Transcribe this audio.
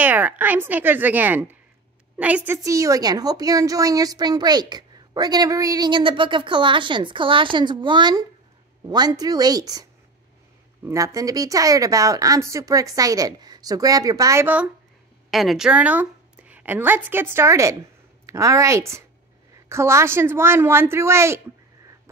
There, I'm Snickers again. Nice to see you again. Hope you're enjoying your spring break. We're going to be reading in the book of Colossians, Colossians 1, 1 through 8. Nothing to be tired about. I'm super excited. So grab your Bible and a journal, and let's get started. All right. Colossians 1, 1 through 8.